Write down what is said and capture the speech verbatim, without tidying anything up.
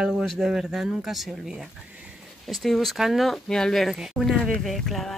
Algo es de verdad, nunca se olvida. Estoy buscando mi albergue. Una bebé clavada.